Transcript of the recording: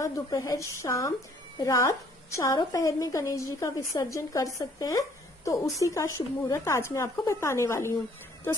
दोपहर, शाम, रात, चारों पहर में गणेश जी का विसर्जन कर सकते हैं। तो उसी का शुभ मुहूर्त आज मैं आपको बताने वाली हूँ। तो